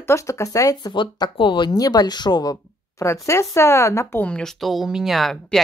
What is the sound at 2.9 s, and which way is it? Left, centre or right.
Speech, left.